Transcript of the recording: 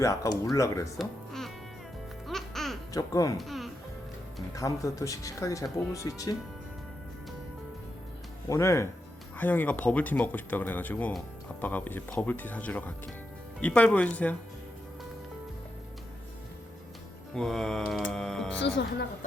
왜 아까 울라 그랬어? 조금. 다음부터 또 씩씩하게 잘 뽑을 수 있지? 오늘 하영이가 버블티 먹고 싶다 그래가지고 아빠가 이제 버블티 사주러 갈게. 이빨 보여주세요. 우와. 옥수수 하나가.